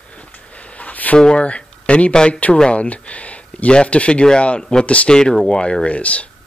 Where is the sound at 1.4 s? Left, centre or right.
Left.